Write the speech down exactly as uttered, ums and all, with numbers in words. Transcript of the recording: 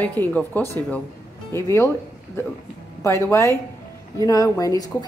Of course he will. He will. By the way, you know, when he's cooking.